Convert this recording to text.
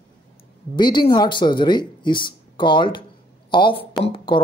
Beating heart surgery is called off-pump.